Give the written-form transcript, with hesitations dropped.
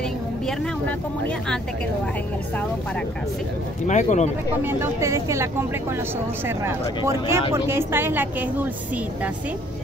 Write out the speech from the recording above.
Un viernes a una comunidad antes que lo bajen el sábado para acá, ¿sí? Y más económico. Recomiendo a ustedes que la compren con los ojos cerrados. ¿Por qué? Porque esta es la que es dulcita, ¿sí?